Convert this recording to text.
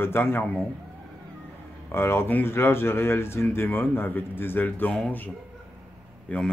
Dernièrement. Alors donc là j'ai réalisé une démone avec des ailes d'ange et en